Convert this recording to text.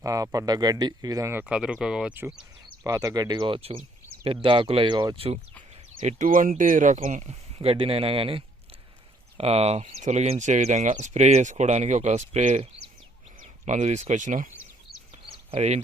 పడ్డ గడ్డి ఈ విధంగా కదురుక కావచ్చు, పాత గడ్డి కావచ్చు, పెద్ద ఆకులవి కావచ్చు, ఎటువంటి రకం గడ్డినైనా కానీ తొలగించే విధంగా స్ప్రే చేసుకోవడానికి ఒక స్ప్రే మందు తీసుకొచ్చిన. అదేంటి?